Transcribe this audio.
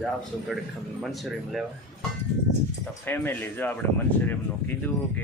જાવશું થોડીક મંચુરિયન લેવા. તો ફેમિલી, જો આપણે મંચુરિયનનું કીધું કે.